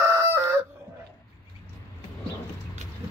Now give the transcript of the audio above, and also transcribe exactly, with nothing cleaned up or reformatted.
(no speech)